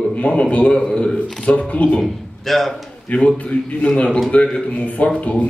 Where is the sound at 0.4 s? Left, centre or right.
Left.